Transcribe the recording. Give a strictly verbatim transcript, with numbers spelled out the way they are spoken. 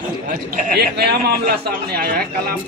एक नया मामला सामने आया है। कल आप।